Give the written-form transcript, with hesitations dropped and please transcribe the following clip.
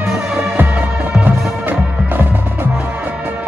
(no speech)